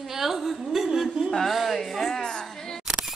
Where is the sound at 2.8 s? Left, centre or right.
Centre.